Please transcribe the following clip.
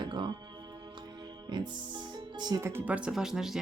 Więc dzisiaj taki bardzo ważny dzień.